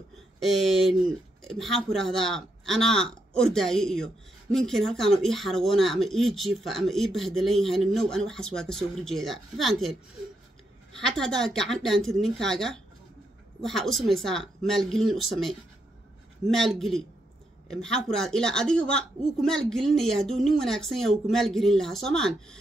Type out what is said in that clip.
Maxaan ku rahdaa, anaa ordaayo iyo ninkan halkaan ii xaragoonaya ama ii jiifa ama ii bahdalan yahayna, no, ani waxaas waa kasoo horjeedaa. Ma fahanteen? Xataa haddaa gacan dhaantid ninkaaga, waxaa u samaysaa maalgelin, u samee, maalgeli. Maxaan ku rahdaa, ilaa adigaba wuu ku maalgelinaya. Hadduu nin wanaagsan yahay, wuu ku maalgelin lahaa, soomaan?